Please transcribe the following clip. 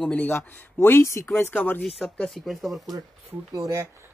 को मिलेगा। वही सीक्वेंस का वर्क, जिस सबका सीक्वेंस का वर्क पूरा सूट पे हो रहा है।